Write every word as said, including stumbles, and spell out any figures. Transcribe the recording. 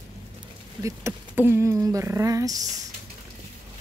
Beli tepung beras.